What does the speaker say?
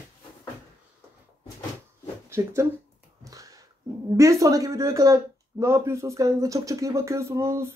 Çektim. Bir sonraki videoya kadar ne yapıyorsunuz? Kendinize çok çok iyi bakıyorsunuz.